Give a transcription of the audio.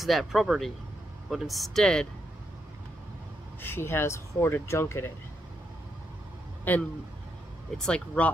That property, but instead she has hoarded junk in it. And it's like rot.